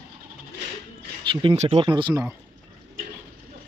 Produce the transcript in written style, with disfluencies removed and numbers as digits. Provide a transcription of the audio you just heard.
Shooting set work నడుస్తున్నా.